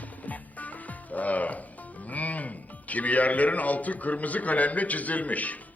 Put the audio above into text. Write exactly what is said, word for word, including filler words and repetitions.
Ha, hmm, kimi yerlerin altı kırmızı kalemle çizilmiş.